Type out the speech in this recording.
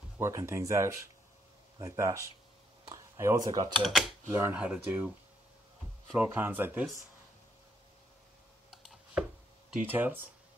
Working things out like that. I also got to learn how to do floor plans like this. Details.